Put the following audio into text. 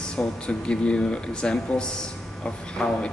So to give you examples of how it